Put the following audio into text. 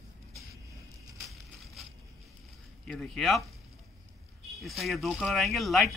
ये देखिए आप, इसमें ये दो कलर आएंगे, लाइट।